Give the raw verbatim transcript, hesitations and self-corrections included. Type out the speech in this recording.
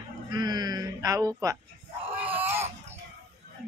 อืมเอากว่า。